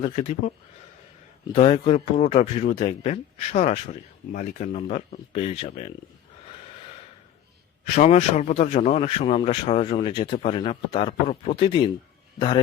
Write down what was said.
আপনাদেরকে দিব। দয়া করে পুরোটা ভিডিও দেখবেন, সরাসরি মালিকের নাম্বার পেয়ে যাবেন। সময় স্বল্পতার জন্য অনেক সময় আমরা সরজমিনে যেতে পারি না, তারপর প্রতিদিন ধারে।